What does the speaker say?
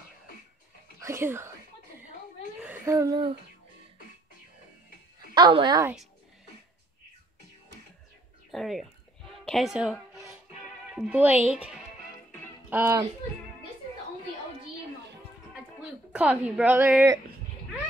Look at What the hell, really? I don't know. Oh, my eyes. There we go. Okay, so Blake, This is the only OG emote. That's blue. Coffee brother.